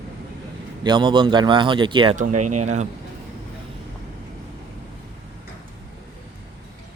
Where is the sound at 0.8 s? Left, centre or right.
Centre.